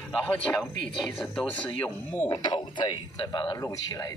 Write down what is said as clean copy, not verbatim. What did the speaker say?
然后墙壁其实都是用木头在把它弄起来。